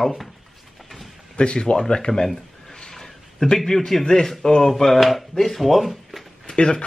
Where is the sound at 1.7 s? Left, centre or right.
Centre.